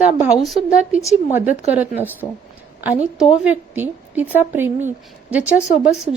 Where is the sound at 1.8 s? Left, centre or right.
Centre.